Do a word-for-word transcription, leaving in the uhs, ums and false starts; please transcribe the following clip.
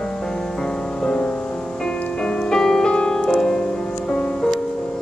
(no speech)